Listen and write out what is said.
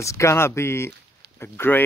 It's gonna be a great.